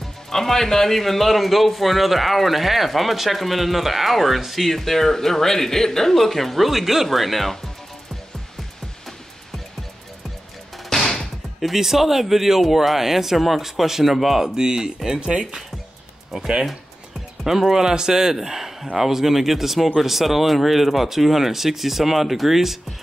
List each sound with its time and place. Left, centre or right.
0.3 s a man's voice: centre
4.6 s a man's voice: centre
10.9 s music: centre
11.6 s speech: centre
14.4 s speech: right
15.1 s speech: right
17.4 s speech: centre